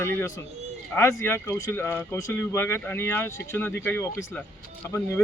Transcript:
झालेली असून आज या कौशल्य विभागात आणि या शिक्षण अधिकारी ऑफिसला आपण निवेदन.